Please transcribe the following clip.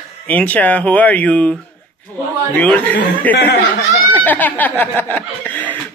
Insha, who are you? Who are you?